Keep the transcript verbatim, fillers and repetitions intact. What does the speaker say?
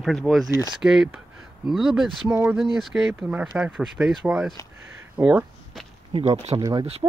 Principle is the Escape, a little bit smaller than the Escape, as a matter of fact, for space-wise. Or you go up to something like the Sport.